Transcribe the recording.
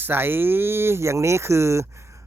ๆอย่างนี้คือ